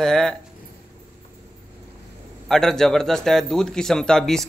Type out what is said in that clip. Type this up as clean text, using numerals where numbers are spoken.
है, अडर जबरदस्त है, दूध की क्षमता 20।